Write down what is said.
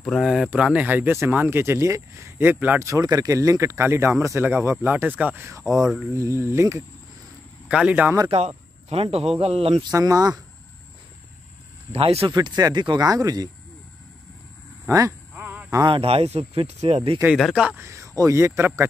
पुराने हाईवे से मान के चलिए एक प्लाट छोड़ करके लिंक काली डामर से लगा हुआ प्लाट है इसका। और लिंक काली डामर का फ्रंट होगा लमसम 250 फीट से अधिक होगा। हाँ गुरु जी, हैं? हाँ, 250 फीट से अधिक है इधर का। और एक तरफ।